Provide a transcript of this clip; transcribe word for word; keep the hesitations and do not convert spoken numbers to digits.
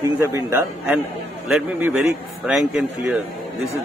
Things have been done, and let me be very frank and clear. This is.